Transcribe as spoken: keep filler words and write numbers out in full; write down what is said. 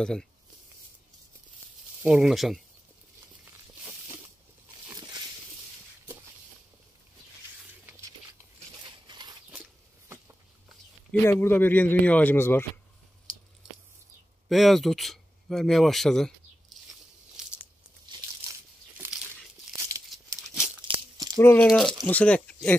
Zaten. Olgunlaşan. Yine burada bir yeni dünya ağacımız var. Beyaz dut vermeye başladı. Buralara mısır ek,